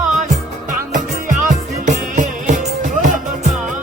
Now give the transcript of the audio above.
কান্দিয়াছিলে।